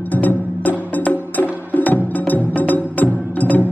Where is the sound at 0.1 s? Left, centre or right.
Left.